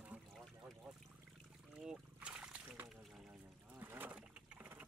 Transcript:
មកមកមកអូយ៉ាយ៉ាយ៉ាយ៉ាយ៉ាយ៉ា។